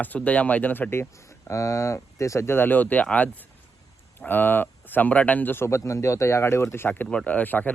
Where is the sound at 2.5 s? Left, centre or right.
Left.